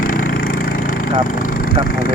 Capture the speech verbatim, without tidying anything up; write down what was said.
ครับ ครับผม.